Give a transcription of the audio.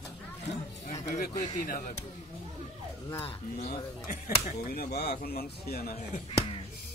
বিবেক করে 3000 না। না কবি না বা, এখন মানুষ শিয়ানা হয়ে গেছে।